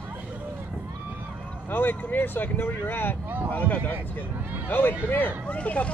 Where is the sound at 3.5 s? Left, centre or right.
Left.